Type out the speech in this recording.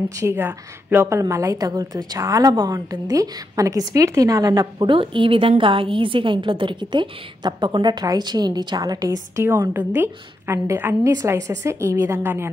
మంచిగా లోపల మలై తగులుతూ చాలా బాగుంటుంది. మనకి స్వీట్ తినాలన్నప్పుడు ఈ విధంగా ఈజీగా ఇంట్లో దొరికితే తప్పకుండా ట్రై చేయండి, చాలా టేస్టీగా ఉంటుంది. అండ్ అన్ని స్లైసెస్ ఈ విధంగానే.